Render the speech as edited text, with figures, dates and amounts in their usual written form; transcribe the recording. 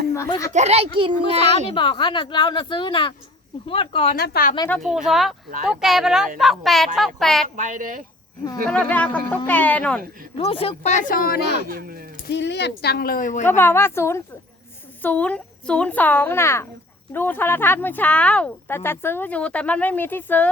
จะได้กินไง เมื่อเช้านี่บอกเขานะเรานะซื้อนะงวดก่อนนะฝากแมงทับพลูซ้อตุ๊กแกไปแล้วป๊อกแปดป๊อกแปด ใบเด้ ก็เลยไปเอากับตุ๊กแกนน รู้สึกป้าโซนี่ซีเรียสจังเลยเว้ย ก็บอกว่า0002น่ะ ดูโทรทัศน์เมื่อเช้า แต่จะซื้ออยู่แต่มันไม่มีที่ซื้อ